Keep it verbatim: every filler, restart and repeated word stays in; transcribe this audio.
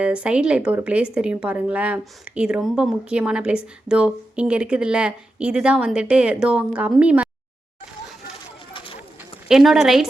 சைடில் இப்போ ஒரு பிளேஸ் தெரியும் பாருங்களேன். இது ரொம்ப முக்கியமான பிளேஸ். தோ இங்கே இருக்குதுல்ல, இதுதான் வந்துட்டு தோ அங்கே அம்மி. என்னோட ரைட்.